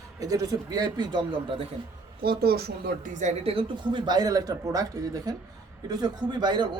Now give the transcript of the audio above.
এই যেটা হচ্ছে ভিআইপি জমজমটা, দেখেন কত সুন্দর ডিজাইন। এটা কিন্তু খুবই ভাইরাল একটা প্রোডাক্ট। এই যে দেখেন, এটা হচ্ছে খুবই ভাইরাল।